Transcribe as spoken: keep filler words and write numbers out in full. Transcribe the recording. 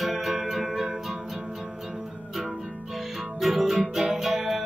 Needle in my hand.